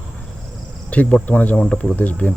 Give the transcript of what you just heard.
ঠিক বর্তমানে যেমনটা পুরো দেশ বিএনপি।